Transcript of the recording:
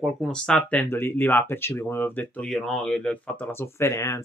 Qualcuno sta attento, li va a percepire, come ho detto io, no? Il fatto della sofferenza.